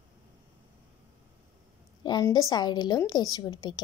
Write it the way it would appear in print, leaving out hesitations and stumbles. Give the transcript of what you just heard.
രണ്ട് സൈഡിലും തേച്ച് പിടിപ്പിക്കാം.